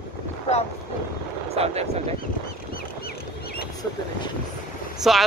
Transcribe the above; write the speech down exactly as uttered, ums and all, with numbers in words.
Plum. Sound check, sound check. So delicious. So I.